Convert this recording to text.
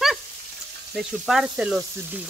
De chuparse los bigotes.